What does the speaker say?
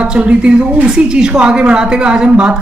चल रही थी, तो उसी चीज़ को आगे बढ़ाते हुए आज हम बात।